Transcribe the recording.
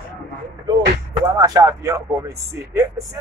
Yo, nou pa mache a pye ankò, mesye. E, se.